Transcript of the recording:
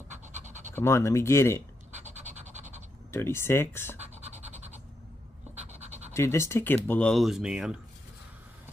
Come on, let me get it. 36. Dude, this ticket blows, man.